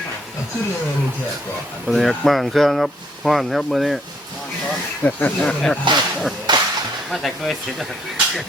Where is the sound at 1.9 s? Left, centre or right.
Centre.